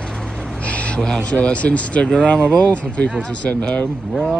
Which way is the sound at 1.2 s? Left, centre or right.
Left.